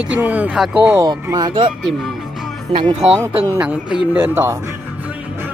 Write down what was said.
กินทาโก้มาก็อิ่ม หนังท้องตึงหนังตีนเดินต่อ